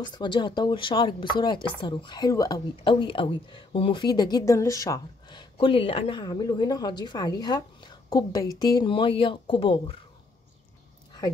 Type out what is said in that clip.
الوصفة دي هتطول شعرك بسرعة الصاروخ، حلوة قوي قوي قوي ومفيدة جدا للشعر. كل اللي أنا هعمله هنا هضيف عليها كوبايتين مية كبار.